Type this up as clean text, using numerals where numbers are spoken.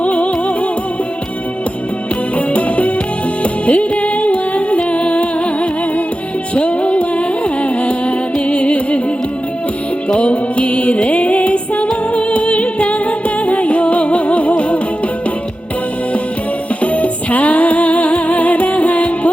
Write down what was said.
그대와 나 좋아하는 꽃길에서 머물다가요. 사랑.